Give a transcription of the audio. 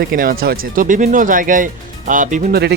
কেনা বেচা হয়েছে। তো বিভিন্ন জায়গায় বিভিন্ন রেটে।